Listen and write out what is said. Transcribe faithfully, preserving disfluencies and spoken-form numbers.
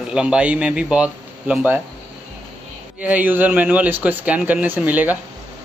लंबाई में भी बहुत लंबा है। ये है यूज़र मैनुअल, इसको स्कैन करने से मिलेगा।